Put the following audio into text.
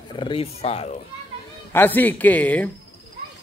Rifado. Así que.